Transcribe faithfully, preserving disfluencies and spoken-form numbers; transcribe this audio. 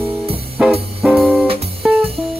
(no speech)